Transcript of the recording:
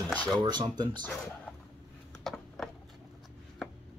The show or something, so.